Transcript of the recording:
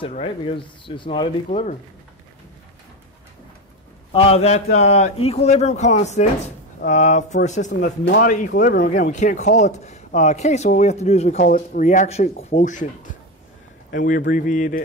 Right? Because it's not at equilibrium. That equilibrium constant for a system that's not at equilibrium, again, we can't call it K, so what we have to do is we call it reaction quotient. And we abbreviate it.